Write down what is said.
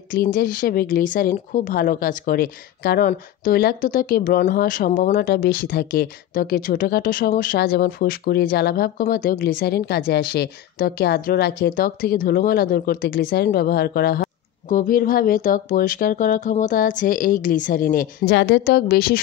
Cleanser হিসেবে glycerine খুব ভালো কাজ করে, কারণ তৈলাক্ত ত্বকে ব্রণ হওয়ার সম্ভাবনাটা বেশি থাকে। ত্বকে ছোটোখাটো সমস্যা যেমন ফুসকুড়ি, জ্বালাভাব কমাতেও গ্লিসারিন কাজে আসে। ত্বককে আর্দ্র রাখে, ত্বক থেকে ধুলোময়লা দূর করতে গ্লিসারিন ব্যবহার করা হয়। গভীরভাবে ত্বক পরিষ্কার করার ক্ষমতা আছে এই গ্লিসারিনে। যাদের ত্বক বেশি